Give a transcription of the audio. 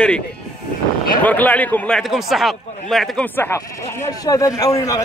تبارك الله عليكم، الله يعطيكم الصحة، الله يعطيكم الصحة. إحنا الشباب معاونين مع.